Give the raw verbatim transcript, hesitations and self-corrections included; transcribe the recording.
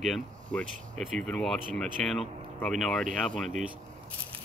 Again, which if you've been watching my channel, you probably know I already have one of these.